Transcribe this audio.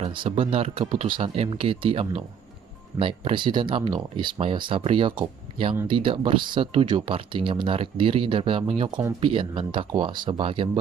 Sebenar keputusan MKT UMNO. Naib Presiden UMNO Ismail Sabri Yaakob yang tidak bersetuju partinya menarik diri daripada menyokong PN mendakwa sebahagian.